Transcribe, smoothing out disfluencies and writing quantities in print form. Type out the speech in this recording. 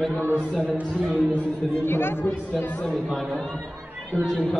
Number 17, this is the newcomer Quick Step semifinal. 13.